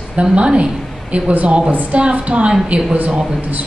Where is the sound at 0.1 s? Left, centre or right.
Right.